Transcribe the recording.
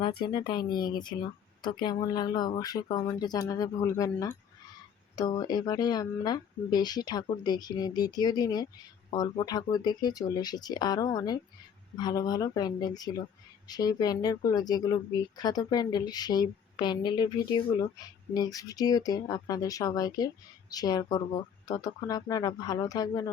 চেনে তাই নিয়ে গেছিলো। তো কেমন লাগলো অবশ্যই কমেন্টে জানাতে ভুলবেন না। তো এবারে আমরা বেশি ঠাকুর দেখিনি, দ্বিতীয় দিনে অল্প ঠাকুর দেখে চলে এসেছি। আরও অনেক ভালো ভালো প্যান্ডেল ছিল, সেই প্যান্ডেলগুলো যেগুলো বিখ্যাত প্যান্ডেল, সেই প্যান্ডেলের ভিডিওগুলো নেক্সট ভিডিওতে আপনাদের সবাইকে শেয়ার করব। ততক্ষণ আপনারা ভালো থাকবেন।